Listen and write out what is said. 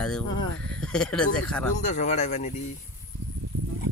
এটা যে খারাপ। কোন দেশে বাড়াই বানি দি।